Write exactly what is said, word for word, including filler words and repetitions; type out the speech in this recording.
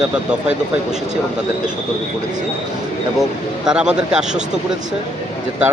আমরা দফায় দফায় বসেছি এবং তাদেরকে সতর্ক করেছি এবং তারা আমাদেরকে আশ্বস্ত করেছে যে তারা।